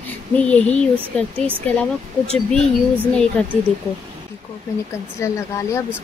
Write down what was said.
मैं यही यूज़ करती हूँ, इसके अलावा कुछ भी यूज़ नहीं करती। देखो मैंने कंसीलर लगा लिया, अब इसको।